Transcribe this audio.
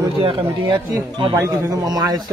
বলছি একটা মিটিংয়ে যাচ্ছি, আমার বাড়িতে মা এসছে।